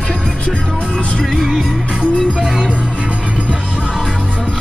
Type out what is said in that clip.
Catch a trick on the street. Ooh, baby.